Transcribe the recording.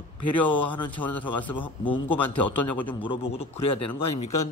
배려하는 차원에서 가서 몽곰한테 어떠냐고 좀 물어보고도 그래야 되는 거 아닙니까?